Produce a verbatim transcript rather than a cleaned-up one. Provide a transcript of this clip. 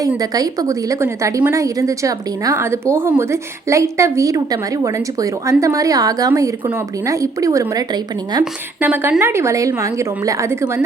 இந்த கைப்பகுதியில் கொஞ்சம் தடிமனாக இருந்துச்சு அப்படின்னா அது போகும்போது லைட்டாக வீர் விட்ட மாதிரி உடஞ்சி போயிடும். அந்த மாதிரி ஆகாமல் இருக்கணும் அப்படின்னா இப்படி ஒரு முறை ட்ரை பண்ணுங்க. நம்ம கண்ணாடி வளையல் வாங்கிறோம்ல, அதுக்கு வந்து.